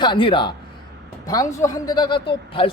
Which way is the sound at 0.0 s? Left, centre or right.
Centre.